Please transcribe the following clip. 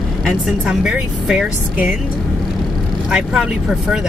And since I'm very fair skinned, I probably prefer that.